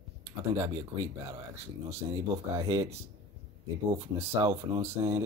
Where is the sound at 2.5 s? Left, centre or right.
Centre.